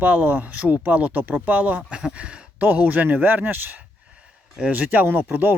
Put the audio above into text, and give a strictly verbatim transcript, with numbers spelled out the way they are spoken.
Упало, що упало, то пропало. Того вже не вернеш. Е, Життя воно продовжується.